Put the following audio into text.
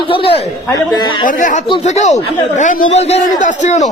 এর গায়ে হাত তুলছে কেউ? হ্যাঁ, মোবাইল কেড়ে নিতে আসছে কেন?